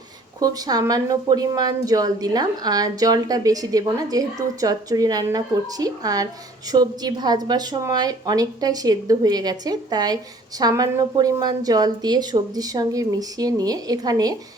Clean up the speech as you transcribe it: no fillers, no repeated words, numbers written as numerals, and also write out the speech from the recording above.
খুব সামান্য পরিমাণ জল দিলাম, আর জলটা বেশি দেব না, যেহেতু চচ্চড়ি রান্না করছি আর সবজি ভাজবার সময় অনেকটাই সেদ্ধ হয়ে গেছে, তাই সামান্য পরিমাণ জল দিয়ে সবজির সঙ্গে মিশিয়ে নিয়ে এখানে।